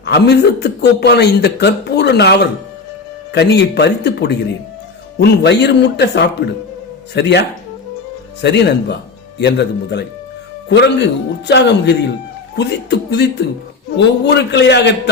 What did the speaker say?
அமிர்தத்துக்கு ஒப்பான இந்த கற்பூர நாவல் கனியை பறித்து போடுகிறேன். உன் வயிறு முட்டை சாப்பிடு, சரியா? சரி நண்பா என்றது முதலை. குரங்கு உற்சாக மிகுதியில் குதித்து குதித்து ஒவ்வொரு கிளையாக.